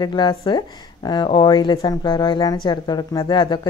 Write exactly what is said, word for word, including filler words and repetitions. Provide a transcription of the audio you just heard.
Glass oil, sunflower ഓയിലാണ് ചേർത്ത് കൊടുക്കുന്നത്. അതൊക്കെ.